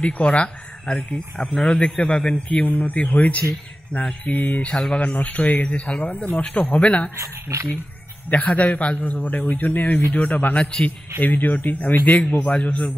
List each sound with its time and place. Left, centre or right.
0.0 s speech: left
0.9 s a man's voice: centre
2.6 s a man's voice: left
7.2 s speech: right
8.3 s speech: left
10.6 s a man's voice: centre
11.2 s speech: left
12.3 s a man's voice: left